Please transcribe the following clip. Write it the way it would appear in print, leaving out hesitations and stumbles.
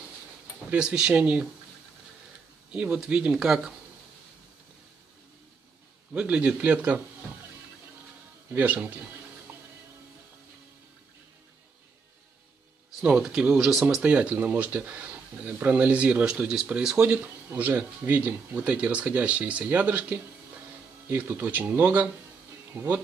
При освещении. И вот видим, как выглядит клетка вешенки. Снова-таки вы уже самостоятельно можете проанализировать, что здесь происходит. Уже видим вот эти расходящиеся ядрышки. Их тут очень много. Вот.